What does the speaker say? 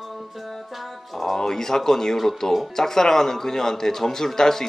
아, 이 사건 이후로 또 짝사랑하는 그녀한테 점수를 딸 수.